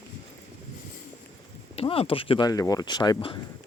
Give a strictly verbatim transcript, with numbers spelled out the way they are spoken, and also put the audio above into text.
А трошки далі ліворуч шайба.